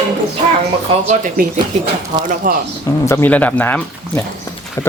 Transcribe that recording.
ทุกทางมันเขาก็จะมีเทคนิคของเขานะพ่อ ก็มีระดับน้ำเนี่ย